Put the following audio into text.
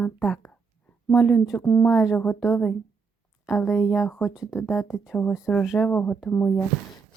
Так, малюночок майже готовий, але я хочу додати чогось рожевого, тому я